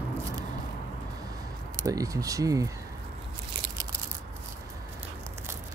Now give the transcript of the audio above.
But you can see.